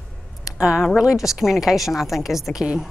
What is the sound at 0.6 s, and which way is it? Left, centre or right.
A woman's voice, centre.